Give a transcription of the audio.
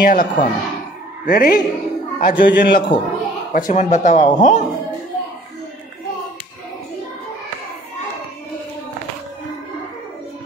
અહીંયા લખવાનું. રેડી? આ જોઈ જોઈને લખો, પછી મને બતાવવા આવો હો.